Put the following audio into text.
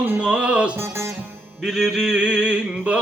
Olmaz bilirim.